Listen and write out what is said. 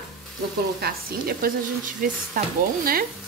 Vou colocar assim, depois a gente vê se tá bom, né?